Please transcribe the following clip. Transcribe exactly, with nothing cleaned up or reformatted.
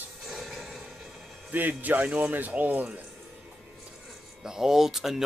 Big ginormous hole. The hole's